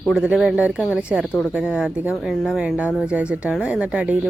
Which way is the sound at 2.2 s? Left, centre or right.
Centre.